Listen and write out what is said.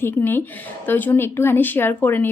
ঠিক নেই, তো ওই জন্য একটুখানি শেয়ার করে নিলাম।